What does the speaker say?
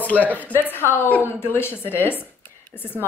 Left. That's how delicious it is. This is